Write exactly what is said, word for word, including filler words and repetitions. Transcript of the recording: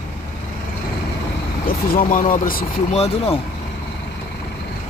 Nunca fiz uma manobra assim filmando, não.